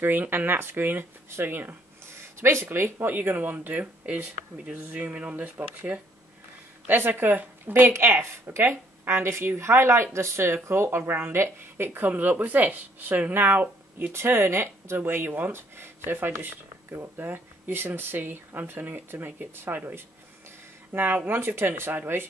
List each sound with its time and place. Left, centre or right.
0.0 s speech: right
2.0 s speech: right
5.3 s speech: right
6.9 s speech: right
20.9 s speech: right